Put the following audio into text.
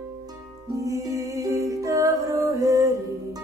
Νύχτα βροχερή.